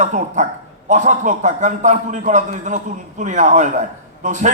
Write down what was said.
চোর থাক, অসৎ লোক থাক, কারণ তার চুরি করার জিনিস যেন চুরি না হয়ে যায়। তো সেই।